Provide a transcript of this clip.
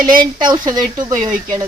ഇലയിട്ട് ഔഷധമായിട്ട് ഉപയോഗിക്കണത്.